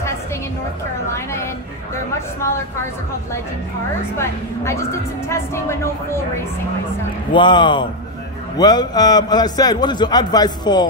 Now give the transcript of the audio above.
Testing in North Carolina, and they're much smaller cars. They're called Legend cars, but I just did some testing, but no full racing myself. Wow. Well, as I said, what is your advice for